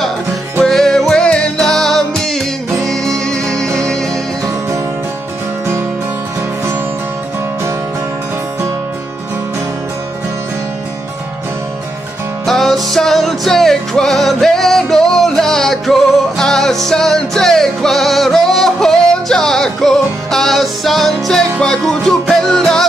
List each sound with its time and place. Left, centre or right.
0.7 s music: centre
12.4 s music: centre